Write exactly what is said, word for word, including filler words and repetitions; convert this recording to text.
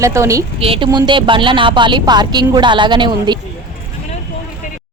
తోని గేటు ముందే బండ్ల నాపాలి, పార్కింగ్ కూడా అలాగనే ఉంది.